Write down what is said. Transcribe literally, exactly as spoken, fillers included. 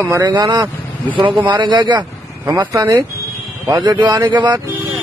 मरेगा ना, दूसरों को मारेगा क्या? समझता नहीं पॉजिटिव आने के बाद।